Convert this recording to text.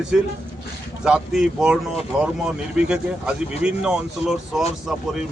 জাতি, বৰ্ণ, ধৰ্ম নিৰ্বিশেষে আজি বিভিন্ন অঞ্চলৰ চৰ চাপৰিৰ।